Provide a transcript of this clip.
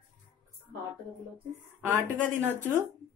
హాట్గా తినొచ్చు.